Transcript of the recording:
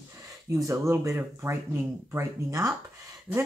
Use a little bit of brightening up. Then